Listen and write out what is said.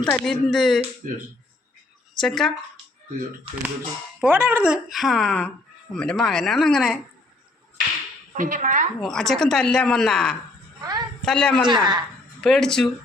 തല്ലിയിട്ടുണ്ട് ചെക്ക. പോടാ അവിടുന്ന്. ഹാ, അമ്മന്റെ മകനാണ് അങ്ങനെ. ആ ചെക്കൻ തല്ലാൻ വന്നാ, തല്ലാൻ വന്നാ പേടിച്ചു.